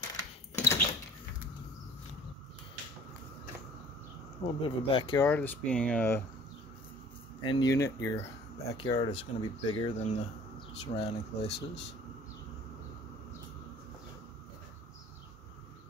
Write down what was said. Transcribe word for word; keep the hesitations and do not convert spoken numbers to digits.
A little bit of a backyard. This being a end unit, your backyard is gonna be bigger than the surrounding places.